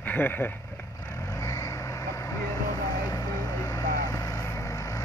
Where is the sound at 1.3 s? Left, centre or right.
Left.